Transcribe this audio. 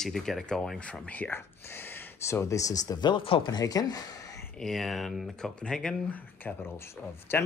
To get it going from here. So this is the Villa Copenhagen in Copenhagen, capital of Denmark.